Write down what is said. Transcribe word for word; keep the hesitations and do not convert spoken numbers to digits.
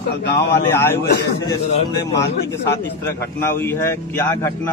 गांव वाले आए हुए जैसे जैसे सुन रहे मालती के साथ इस तरह घटना हुई है, क्या घटना?